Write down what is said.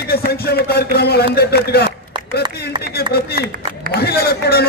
సంక్షేమ కార్యక్రమాలు అందేటట్టుగా ప్రతి ఇంటికి ప్రతి మహిళలకు కూడా.